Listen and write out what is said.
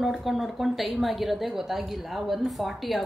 ನೋಡ್ಕೊಂಡು ನೋಡ್ಕೊಂಡು ಟೈಮ್ ಆಗಿರೋದೇ ಗೊತ್ತಾಗಿಲ್ಲ. 1:40.